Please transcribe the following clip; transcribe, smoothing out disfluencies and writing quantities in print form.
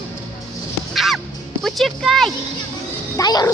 Почекай! Дай я.